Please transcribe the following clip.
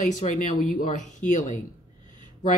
Place right now where you are healing, right?